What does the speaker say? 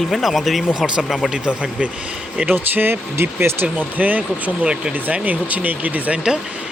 আমাদের imo WhatsApp নাম্বারটি দেওয়া থাকবে। এটা হচ্ছে ডিপ পেস্টের মধ্যে খুব সুন্দর একটা ডিজাইন। এই হচ্ছে নেকি ডিজাইনটা।